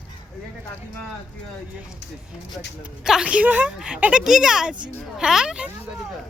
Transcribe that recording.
কাকিমা, এটা কি গাছ? হ্যাঁ।